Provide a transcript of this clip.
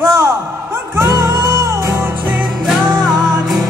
Ku cinta.